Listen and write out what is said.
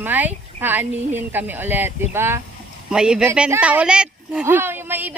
May aanihin kami ulit, di ba? May ibebenta ulit. Oo, yung may.